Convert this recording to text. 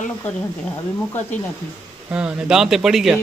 ચાલુ કર્યું તે હવે મુકાતી નથી. હા, અને દાંતે પડી ગયા.